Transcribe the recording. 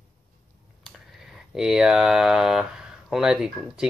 Thì hôm nay thì cũng chính.